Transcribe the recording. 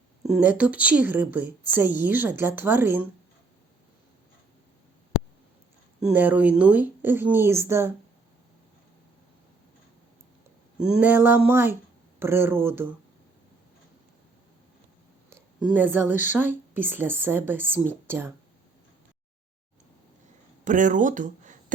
Не топчи гриби, це їжа для тварин. Не руйнуй гнізда. Не ламай природу. Не залишай після себе сміття. Природу.